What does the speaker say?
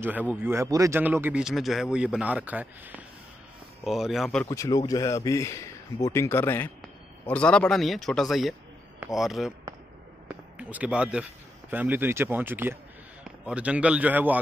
जो है वो व्यू है, पूरे जंगलों के बीच में जो है वो ये बना रखा है। और यहाँ पर कुछ लोग जो है अभी बोटिंग कर रहे हैं और ज़्यादा बड़ा नहीं है, छोटा सा ही है। और उसके बाद फैमिली तो नीचे पहुँच चुकी है और जंगल जो है वो।